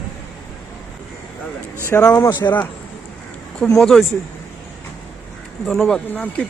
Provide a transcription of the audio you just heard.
সেরা মামা সেরা, খুব মজা হয়েছে, ধন্যবাদ। নাম কি?